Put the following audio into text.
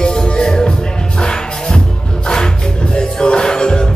Let's go.